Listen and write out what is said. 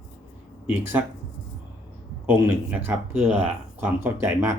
อีกสัก องค์หนึ่งนะครับ เพื่อความเข้าใจมาก